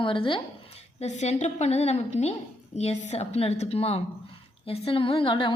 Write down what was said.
வருது. இந்த centre point வந்து நம்ம எப்பவுமே எஸ் அப்படின்னு எடுத்துப்போமா? எஸ்ன்னும் போது இங்கே ஆல்ரெடி.